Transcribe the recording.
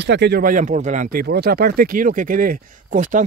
Gusta que ellos vayan por delante. Y por otra parte, quiero que quede constancia.